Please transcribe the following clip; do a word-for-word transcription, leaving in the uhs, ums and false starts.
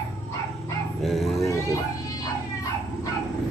Nah, sudah.